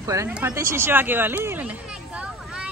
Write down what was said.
ဖါတံၢ်ရှံရှံက့ၤဝဲလံန့ၣ်.